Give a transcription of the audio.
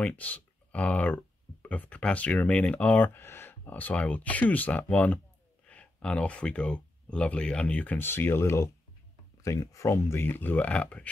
Points of capacity remaining are. So I will choose that one, and off we go. Lovely. And you can see a little thing from the Luah app